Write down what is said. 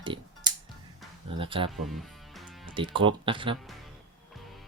ติด นะครับผม ติดครบนะครับ